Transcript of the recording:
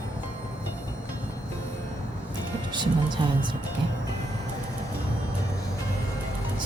해주시면 자연스럽게.